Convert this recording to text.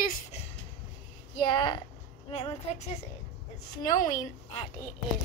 Yeah, Midland, Texas, it's snowing and it is.